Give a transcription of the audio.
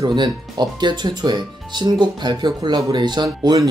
는 업계 최초의 신곡 발표 콜라보레이션 All.